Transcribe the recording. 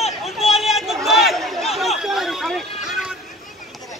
Good ball, yeah, good ball.